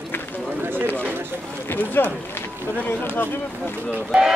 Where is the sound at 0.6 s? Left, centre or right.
Right.